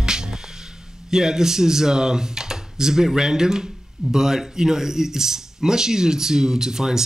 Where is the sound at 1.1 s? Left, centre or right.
Centre.